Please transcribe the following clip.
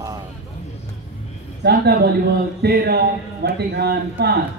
Shanta volleyball 13, Mattikhan 5।